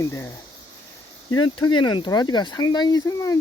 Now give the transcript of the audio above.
이런 턱에는 도라지가 상당히 있을 만한.